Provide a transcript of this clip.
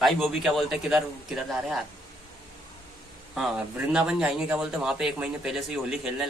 भाई वो भी क्या बोलते हैं, किधर किधर जा रहे हैं यार? हाँ वृंदावन जाएंगे, क्या बोलते हैं, वहाँ पे एक महीने पहले से ही होली खेलने।